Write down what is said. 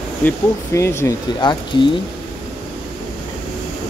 E por fim, gente, aqui.